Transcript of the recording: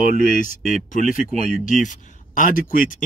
Always a prolific one. You give adequate.